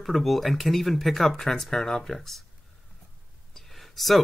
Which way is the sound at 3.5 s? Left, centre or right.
Centre.